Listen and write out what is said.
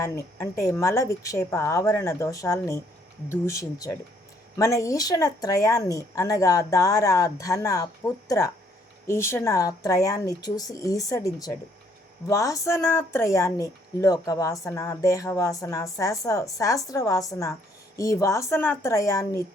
అంటే మల విక్షేప ఆవరణ దోషాల్ని దూషించడు. మన ఈషణ త్రయాన్ని అనగా దార, ధన, పుత్ర ఈషణ త్రయాన్ని చూసి ఈసడించడు. వాసనాత్రయాన్ని లోకవాసన, దేహవాసన, శాస్త్రవాసన ఈ వాసనాత్రయాన్ని.